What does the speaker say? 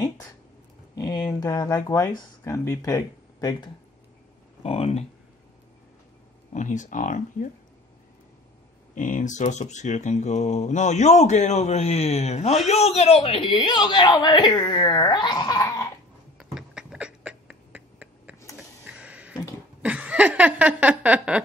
And likewise can be pegged on his arm here. And so Sub-Zero can go, no, you get over here. No, you get over here. You get over here. Thank you.